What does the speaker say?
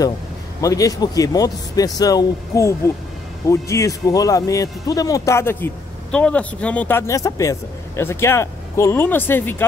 Manga de eixo porque monta a suspensão, o cubo, o disco, o rolamento, tudo é montado aqui. Toda a suspensão é montada nessa peça. Essa aqui é a coluna cervical.